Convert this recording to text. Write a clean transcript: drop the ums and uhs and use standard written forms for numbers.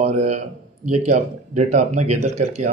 और ये कि आप डेटा अपना गैदर करके।